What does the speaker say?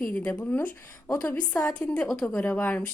Fiili de bulunur. Otobüs saatinde otogara varmış.